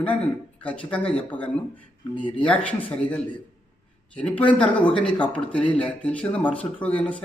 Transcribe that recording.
నేను ఖచ్చితంగా చెప్పగలను, నీ రియాక్షన్ సరిగా లేదు. చనిపోయిన తర్వాత ఓకే, నీకు అప్పుడు తెలియలే, తెలిసింది మరుసటి రోజైనా సరే.